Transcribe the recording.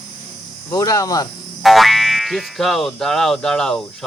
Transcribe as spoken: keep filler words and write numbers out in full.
বউটা আমার। কিস খাও, দাঁড়াও দাঁড়াও।